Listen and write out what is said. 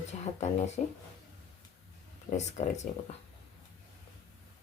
हाताने अशी प्रेस करायची बघा.